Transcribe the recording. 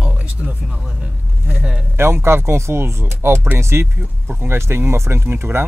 Isto no final é. É um bocado confuso ao princípio, porque um gajo tem uma frente muito grande.